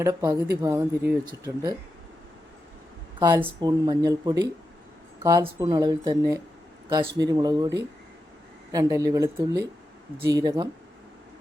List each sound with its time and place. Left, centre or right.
0.0 s speech: centre
3.2 s speech: centre